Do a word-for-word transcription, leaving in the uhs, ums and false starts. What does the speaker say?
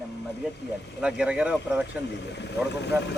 నెమ్మదిగా తీయాలి. ఇలా గిరగిర ప్రదక్షిణ తీయాలి. ఎవరికి ఉపకారం?